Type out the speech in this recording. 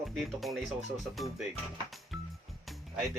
Dito kung naisawsaw sa tubig ay.